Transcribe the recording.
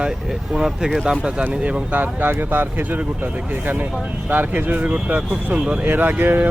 ওনার থেকে দামটা জানি এবং তার আগে তার খেজুরের গুড়টা দেখি। এখানে তার খেজুরের গুড়টা খুব সুন্দর। এর আগে।